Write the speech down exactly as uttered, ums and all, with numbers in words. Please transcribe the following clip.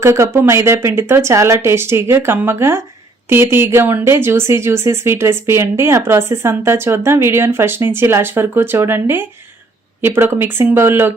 ఒక కప్పు మైదా పిండితో చాలా టేస్టీగా, కమ్మగా, తీయ తీయగా ఉండే juicy juicy sweet recipe అండి. ఆ ప్రాసెస్ అంతా చూద్దాం. వీడియోని ఫస్ట్ నుంచి లాస్ట్ వరకు చూడండి. ఇప్పుడు ఒక మిక్సింగ్ బౌల్లో.